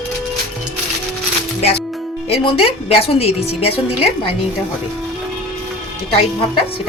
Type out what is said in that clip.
এর মধ্যে বেসন দিয়ে দিচ্ছি। বেসন দিলে বাইন্ডিংটা হবে, যে টাইট ভাবটা সেটা।